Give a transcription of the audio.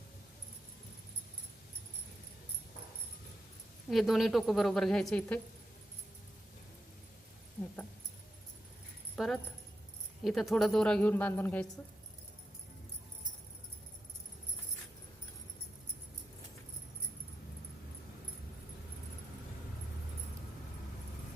हे दोन्ही टोकं बरोबर घ्यायचे इथे. परत इथं थोडं दोरा घेऊन बांधून घ्यायचं.